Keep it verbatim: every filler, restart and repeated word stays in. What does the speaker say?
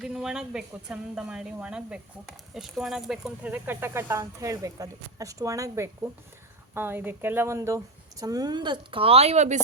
ಇನ್ನು ಒಣಗಬೇಕು, ಚಂದ ಮಾಡಿ ಒಣಗಬೇಕು. ಎಷ್ಟು ಒಣಗಬೇಕು ಅಂತ ಹೇಳಿದ್ರೆ ಕಟ ಕಟ ಅಂತ ಹೇಳಬೇಕು, ಅದು ಅಷ್ಟು ಒಣಗಬೇಕು. ಇದಕ್ಕೆಲ್ಲ ಒಂದು ಚಂದ ಕಾಯುವ ಬಿಸಿ.